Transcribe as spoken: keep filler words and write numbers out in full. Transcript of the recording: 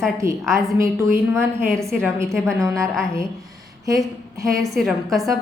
साठी आज मी two in one hair serum इथे बनवणार आहे. हे हेअर सिरम कसं